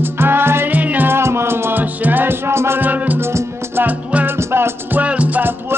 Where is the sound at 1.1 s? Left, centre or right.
Right.